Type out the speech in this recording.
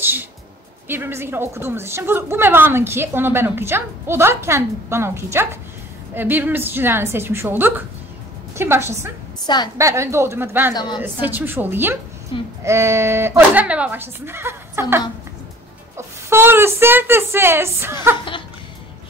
Birbirimizinkini okuduğumuz için. Bu Meva'nınki, onu ben okuyacağım. O da kendi bana okuyacak. Birbirimiz için yani seçmiş olduk. Kim başlasın? Sen. Ben önde oldum, hadi ben Tamam, sen. Seçmiş olayım. O yüzden Meva başlasın. Tamam. Photosynthesis.